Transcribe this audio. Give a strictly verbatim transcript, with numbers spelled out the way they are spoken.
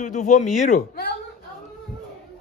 Do Vomero.